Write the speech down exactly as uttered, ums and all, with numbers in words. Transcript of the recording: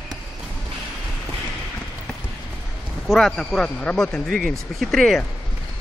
Аккуратно, аккуратно. Работаем, двигаемся. Похитрее.